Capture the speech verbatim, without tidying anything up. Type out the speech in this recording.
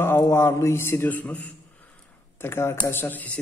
O ağırlığı hissediyorsunuz. Tekrar arkadaşlar.